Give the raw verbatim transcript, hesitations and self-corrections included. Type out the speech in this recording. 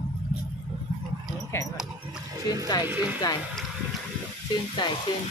น้ำแข็งก่อน ชื่นใจชื่นใจ ชื่นใจชื่น